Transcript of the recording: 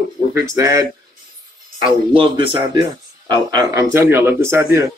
We're fixing to add. I love this idea. I'm telling you, I love this idea.